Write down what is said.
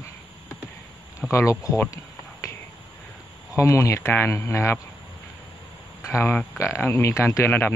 แล้วก็ลบโค้ด ข้อมูลเหตุการณ์นะครับ มีการเตือนระดับ